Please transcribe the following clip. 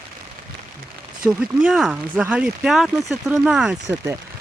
Цього дня, взагалі, п'ятниця 13.